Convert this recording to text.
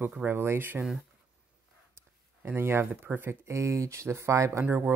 Book of Revelation. And then you have the Perfect Age, the 5 Underworld.